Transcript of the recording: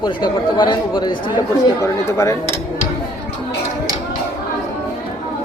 পরিষ্কার করতে পারেন, উপরের স্টিলটা পরিষ্কার করে নিতে পারেন।